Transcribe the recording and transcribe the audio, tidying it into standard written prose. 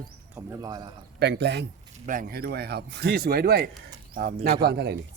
ถมเรียบร้อยแล้วครับ แบ่งแปลง แบ่งให้ด้วยครับ ที่สวยด้วย ตามนี้ หน้ากว้างเท่าไหร่นี่